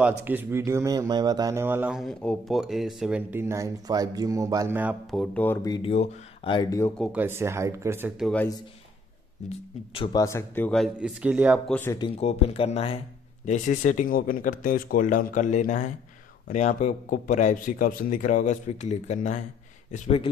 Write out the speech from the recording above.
आज की इस वीडियो में मैं बताने वाला हूं Oppo A79 5G mobile में आप फोटो और वीडियो आइडियो को कैसे हाइड कर सकते हो गाइस, छुपा सकते हो गाइस। इसके लिए आपको सेटिंग को ओपन करना है। जैसे ही सेटिंग ओपन करते हो स्क्रॉल डाउन कर लेना है और यहाँ पे आपको प्राइवेसी का ऑप्शन दिख रहा होगा, इस पर क्लिक करना है। इस पर।